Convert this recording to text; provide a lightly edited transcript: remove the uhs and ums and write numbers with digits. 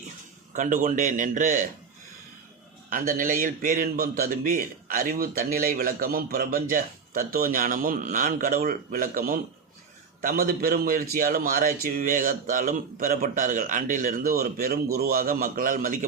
கண்டுகொண்டேன் என்று அந்த நிலையில் பேரின்பம் ததும்பி அறிவு தன்னிலை விளக்கமும் பிரபஞ்ச தத்துவ ஞானமும் நான் கடவுள் விளக்கமும் தமது பெரும் முயற்சியாலும் ஆராய்ச்சி விவேகத்தாலும் பெறப்பட்டார்கள். அன்றிலிருந்து ஒரு பெரும் குருவாக மக்களால் மதிக்க.